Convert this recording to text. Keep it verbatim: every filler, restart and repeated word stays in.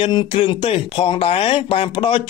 នគ្រឿងទេសផងដែរ បានផ្ដល់